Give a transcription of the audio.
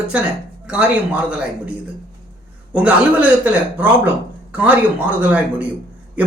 பிரச்சனை காரியம் மாறுதலாய் முடியுது. உங்க அலுவலகத்தில் ப்ராப்ளம் காரியம் மாறுதலாய் முடியும்.